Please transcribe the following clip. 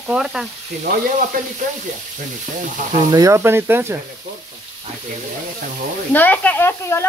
Corta. Si no lleva penitencia. Penitencia. Si no lleva penitencia. Ay, que es tan joven. No, es que yo lo